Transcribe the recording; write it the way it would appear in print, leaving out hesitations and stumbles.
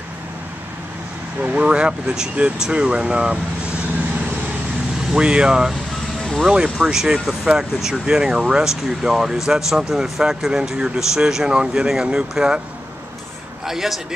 Well, we're happy that you did too, and we really appreciate the fact that you're getting a rescue dog. Is that something that factored into your decision on getting a new pet? Yes, it did.